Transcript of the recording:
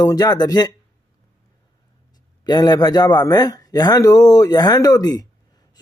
ကြသဖြင့် ပြန်လည်ဖတ်ကြပါမယ်။ ရဟန်းတို့၊ ရဟန်းတို့သည်။